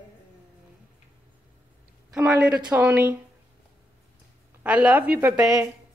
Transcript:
Come on, little Tony. I love you, baby.